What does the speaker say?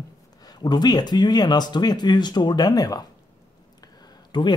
Och då vet vi ju genast, då vet vi hur stor den är, va? Då vet